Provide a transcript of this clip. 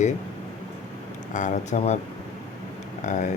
আর হচ্ছে আমার।